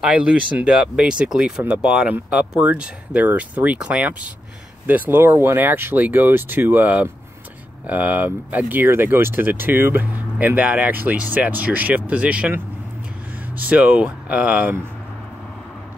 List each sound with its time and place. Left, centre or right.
0.0 s speech: centre
5.2 s speech: right
13.6 s speech: right